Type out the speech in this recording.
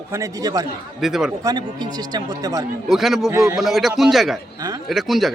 ওখানে দিতে পারবে। দিতে পারবে। ওখানে বুকিং সিস্টেম করতে পারবে। ওখানে মানে এটা কোন জায়গায়? হ্যাঁ? এটা কোন জায়গায়?